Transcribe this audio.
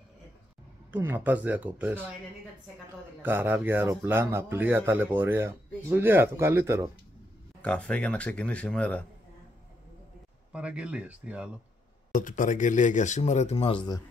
Πού να πας διακοπές, καράβια, αεροπλάνα, πλοία, ταλαιπωρία. Δουλειά, το καλύτερο. Καφέ για να ξεκινήσει η μέρα. Παραγγελίες, τι άλλο. Πρώτη παραγγελία για σήμερα ετοιμάζεται.